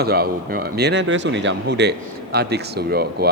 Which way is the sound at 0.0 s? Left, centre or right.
Right.